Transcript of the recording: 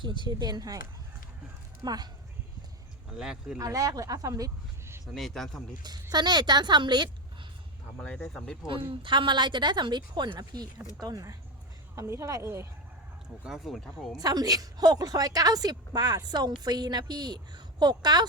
เขียนชื่อเด่นให้ มา อันแรกขึ้นเลย เอาแรกเลยเอาสำลิด เสน่ห์จันทร์สำลิด เสน่ห์จันทร์สำลิด ทำอะไรได้สำลิดผล ทำอะไรจะได้สำลิดผลนะพี่เอาดูต้นนะสำลิดเท่าไหร่เอ่ย 690ครับผม สำลิด690 บาท ส่งฟรีนะพี่